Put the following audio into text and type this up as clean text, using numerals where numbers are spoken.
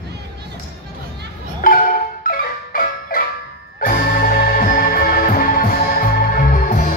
(no speech)